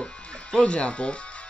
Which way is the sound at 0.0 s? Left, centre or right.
Left.